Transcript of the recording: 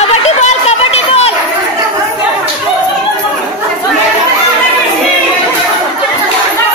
Kabaddi ball, kabaddi ball.